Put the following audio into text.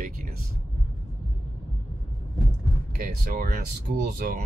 Shakiness. Okay, so we're in a school zone.